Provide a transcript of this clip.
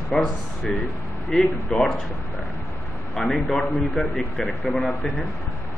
स्पर्श से एक डॉट छपता है। अनेक डॉट मिलकर एक कैरेक्टर बनाते हैं।